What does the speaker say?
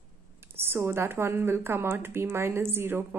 So that one will come out to be minus 0.